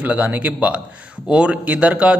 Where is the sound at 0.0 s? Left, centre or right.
Right.